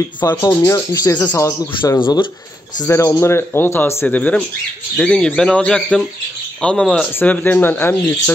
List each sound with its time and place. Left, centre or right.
0.2 s speech: left
0.7 s speech: left
1.1 s speech: left
2.0 s speech: left
2.9 s speech: left
4.2 s speech: centre
7.2 s speech: left